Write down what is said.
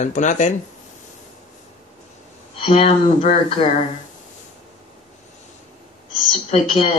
Po natin. Hamburger. Spaghetti.